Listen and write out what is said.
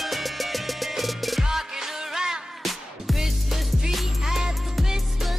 Rocking around Christmas tree at the Christmas.